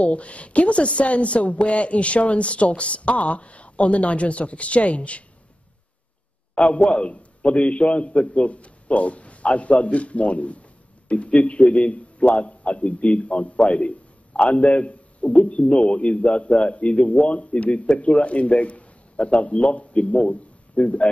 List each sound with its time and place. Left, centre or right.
0.0 s a woman's voice: left
6.5 s a woman's voice: left